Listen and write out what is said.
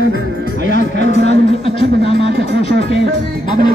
हयात खैर बरादरी अच्छे इंतजाम ते खुश होके।